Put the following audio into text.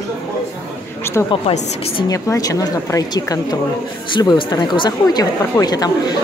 Чтобы попасть к стене плача, нужно пройти контроль. С любой стороны, как вы заходите, вот проходите там.